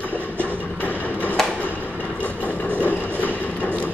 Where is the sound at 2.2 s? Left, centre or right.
Right.